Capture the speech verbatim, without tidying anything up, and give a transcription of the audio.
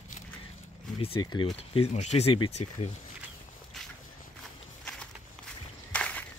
Bicikliút, most vízi bicikliút.